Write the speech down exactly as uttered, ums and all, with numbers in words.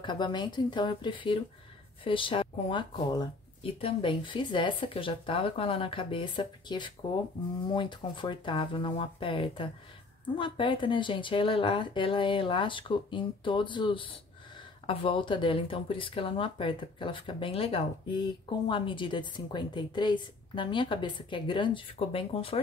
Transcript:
Acabamento, então eu prefiro fechar com a cola. E também fiz essa, que eu já tava com ela na cabeça, porque ficou muito confortável, não aperta. Não aperta, né, gente? Ela é, ela é elástico em todos os... a volta dela, então por isso que ela não aperta, porque ela fica bem legal. E com a medida de cinquenta e três, na minha cabeça, que é grande, ficou bem confortável.